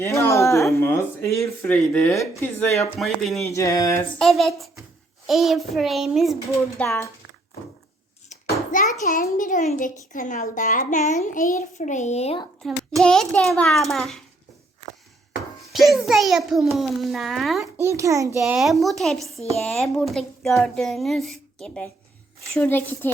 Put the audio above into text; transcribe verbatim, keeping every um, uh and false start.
Yeni Bunu- aldığımız Airfryer'de pizza yapmayı deneyeceğiz. Evet, Airfryer'imiz burada. Zaten bir önceki kanalda ben Airfryer'ı ve devamı. Pizza yapımında ilk önce bu tepsiye, burada gördüğünüz gibi şuradaki.